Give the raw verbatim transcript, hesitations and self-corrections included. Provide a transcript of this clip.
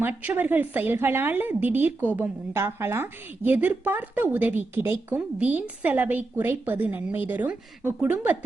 மற்றவர்கள் செயல்களால திடீர் கோபம் உண்டாகலாம். எதிர்பார்த்த உதவி கிடைக்கும். வீண் செலவை குறைப்பது நன்மை தரும். குடும்பத்தில்.